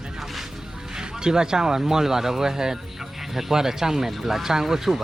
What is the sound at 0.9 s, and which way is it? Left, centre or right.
Speech, right.